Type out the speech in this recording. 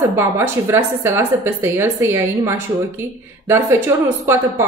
Baba și vrea să se lase peste el, să ia inima și ochii, dar feciorul scoate.